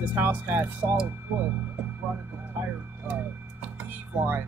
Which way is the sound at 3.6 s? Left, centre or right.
Right.